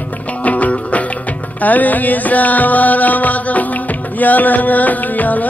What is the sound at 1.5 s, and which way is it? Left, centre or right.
Music, left.